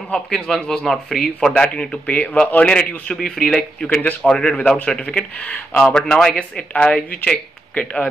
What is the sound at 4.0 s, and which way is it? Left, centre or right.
Speech, left.